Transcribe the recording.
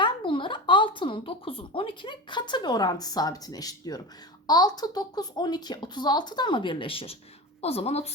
Ben bunları 6'nın, 9'un, 12'nin katı bir orantı sabitine eşitliyorum. 6, 9, 12, 36'da mı birleşir? O zaman